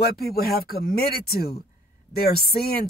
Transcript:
What people have committed to, their sin.